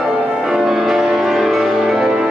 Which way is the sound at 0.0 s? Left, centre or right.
Centre.